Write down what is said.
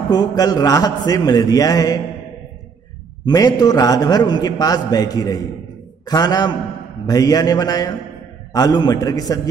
को कल रात से मलेरिया है। मैं तो रात भर उनके पास बैठी रही। खाना भैया ने बनाया, आलू मटर की सब्जी।